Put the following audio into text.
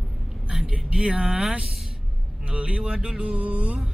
Ade Dias ngeliwat dulu.